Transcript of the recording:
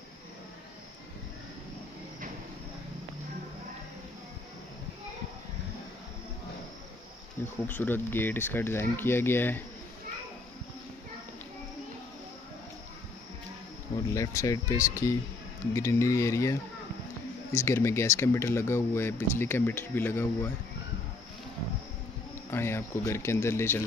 ये खूबसूरत गेट इसका डिज़ाइन किया गया है और लेफ़्ट साइड पे इसकी ग्रीनरी एरिया। इस घर में गैस का मीटर लगा हुआ है, बिजली का मीटर भी लगा हुआ है। आए आपको घर के अंदर ले चल।